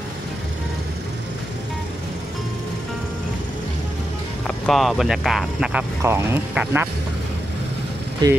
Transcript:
ครับก็บรรยากาศนะครับของกาดนัด ที่